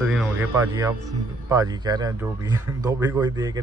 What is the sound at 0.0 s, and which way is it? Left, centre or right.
Speech, centre.